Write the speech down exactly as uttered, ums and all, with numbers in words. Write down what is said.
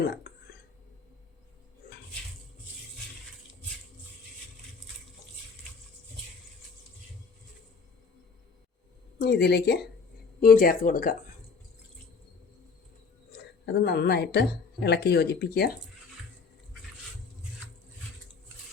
ഇനി ഇതിലേക്ക് മീൻ ചേർത്ത് കൊടുക്കാം. അത് നന്നായിട്ട് ഇളക്കി യോജിപ്പിക്കുക.